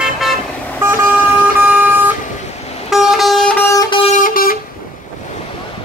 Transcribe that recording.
(no speech)